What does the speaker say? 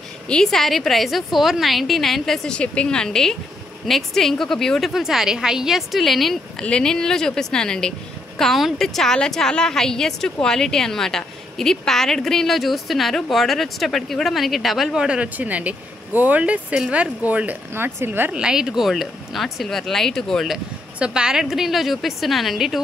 ఈ sari price 499 plus shipping అండి. Next ఇంకొక బ్యూటిఫుల్ శారీ, హయ్యెస్ట్ లెనిన్లో చూపిస్తున్నానండి. కౌంట్ చాలా చాలా హయ్యెస్ట్ క్వాలిటీ అనమాట. ఇది ప్యారెట్ గ్రీన్లో చూస్తున్నారు. బార్డర్ వచ్చేటప్పటికి కూడా మనకి డబల్ బార్డర్ వచ్చిందండి. Gold, silver, gold, not silver, light gold, not silver, light gold. So parrot గ్రీన్లో చూపిస్తున్నానండి. 2.